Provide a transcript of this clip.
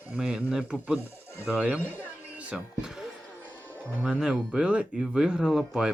Ми не попадаємо. Все. Мене вбили, і виграла Пайпер.